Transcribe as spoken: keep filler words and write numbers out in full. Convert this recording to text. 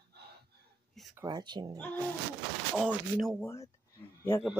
He's scratching their back. Oh, you know what? Yeah.